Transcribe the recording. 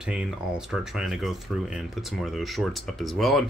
I'll start trying to go through and put some more of those shorts up as well. And